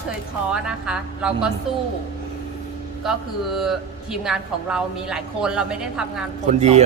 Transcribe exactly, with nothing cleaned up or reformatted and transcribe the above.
เคยท้อนะคะ เราก็สู้ ก็คือทีมงานของเรามีหลายคนเราไม่ได้ทำงาน คนเดียว